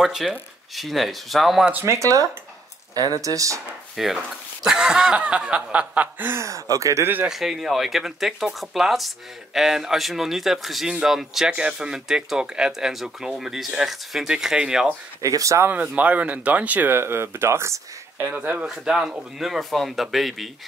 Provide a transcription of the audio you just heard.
Bordje Chinees. We zijn allemaal aan het smikkelen. En het is heerlijk. Oké, dit is echt geniaal. Ik heb een TikTok geplaatst. En als je hem nog niet hebt gezien, dan check even mijn TikTok, @enzoknol. Maar die is echt, vind ik, geniaal. Ik heb samen met Myron een dansje bedacht. En dat hebben we gedaan op het nummer van DaBaby.